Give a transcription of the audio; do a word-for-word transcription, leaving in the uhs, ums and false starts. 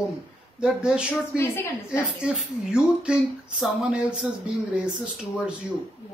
That there should be, It's basic understanding. if, if you think someone else is being racist towards you,